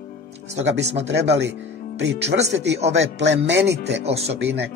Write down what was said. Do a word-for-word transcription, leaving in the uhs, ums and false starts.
Stoga bismo trebali pričvrstiti ove plemenite osobine.